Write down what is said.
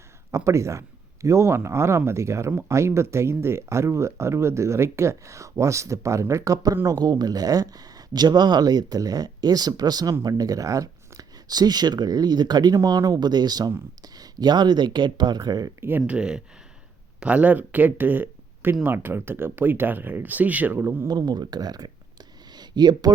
அப்படிதான் யோவான் 6ஆம் அதிகாரம் 55 60 வரைக்கும் வாசித்து பாருங்கள். கப்பர்நகூமில் ஜெப ஆலயத்தில் இயேசு பிரசங்கம் பண்ணுகிறார். சீஷர்கள் இது கடினமான உபதேசம், யார் இதை கேட்பார்கள் என்று பலர் கேட்டு பின்மாற்றத்துக்கு போயிட்டார்கள். சீஷர்களும் முறுமுறுக்கிறார்கள்.